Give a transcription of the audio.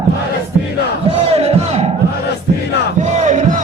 Palestina! Wolna! Palestyna! Wolna!